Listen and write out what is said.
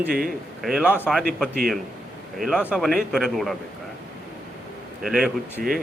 ಕೈಲಾಸಾಧಿಪತಿಯನು ಕೈಲಾಸವನ್ನೇ ತೊರೆದೋಡಬೇಕಾ? ಎಲೆ ಹುಚ್ಚಿ.